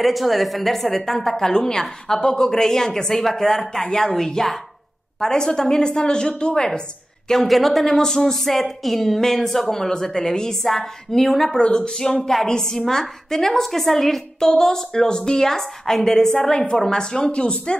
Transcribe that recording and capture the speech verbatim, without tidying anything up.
Derecho de defenderse de tanta calumnia. ¿A poco creían que se iba a quedar callado y ya? Para eso también están los youtubers, que aunque no tenemos un set inmenso como los de Televisa, ni una producción carísima, tenemos que salir todos los días a enderezar la información que usted